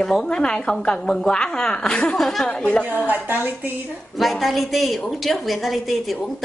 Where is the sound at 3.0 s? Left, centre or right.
Right.